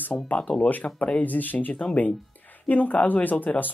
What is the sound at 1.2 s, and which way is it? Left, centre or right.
Speech, left.